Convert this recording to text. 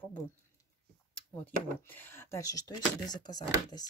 Пробую. Вот его. Дальше, что я себе заказала? Это